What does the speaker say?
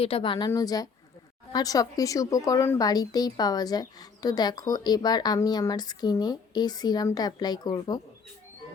এটা বানানো যায় আর সব কিছু উপকরণ বাড়িতেই পাওয়া যায়। তো দেখো, এবার আমি আমার স্কিনে এই সিরামটা অ্যাপ্লাই করব।